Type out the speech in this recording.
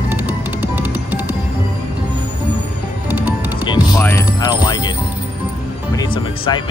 It's getting quiet. I don't like it. We need some excitement.